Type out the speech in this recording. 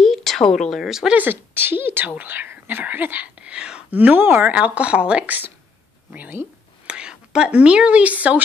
Teetotalers. What is a teetotaler? Never heard of that. Nor alcoholics. Really? But merely social.